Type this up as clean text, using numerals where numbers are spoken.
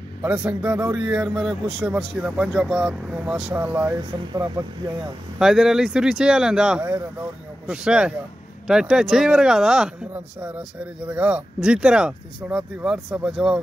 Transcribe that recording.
بڑے سنگتاں دوری یار میرے کچھ مرشی دا پنجاب آت کو ماشاءاللہ، اے سنترا پتی آیا۔ حیدر علی سری چے حال اندا؟ خیر دوری۔ خوش ہے۔ ٹائٹ چے ورگا دا؟ عمران شاعر شاعری جدگا۔ جی ترا۔ تی سناتی واٹس ایپ جواب۔